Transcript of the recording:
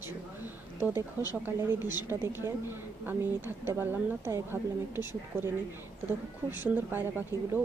তো দেখো সকালের এই দৃশ্যটা দেখে আমি থাকতে পারলাম না, তাই ভাবলাম একটু শ্যুট করে নিই। তো দেখো খুব সুন্দর পায়রা পাখিগুলো।